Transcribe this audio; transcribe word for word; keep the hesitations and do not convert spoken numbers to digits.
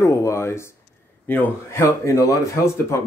Wise, you know, health, in a lot of health departments.